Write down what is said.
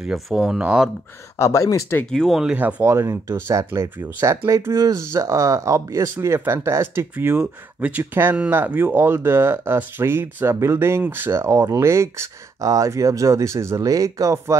Your phone, or by mistake you only have fallen into satellite view. Satellite view is obviously a fantastic view which you can view all the streets, buildings or lakes. If you observe, this is the lake of